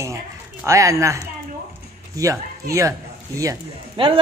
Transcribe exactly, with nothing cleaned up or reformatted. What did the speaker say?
Ayan na. Yan, yan, yan. Meron.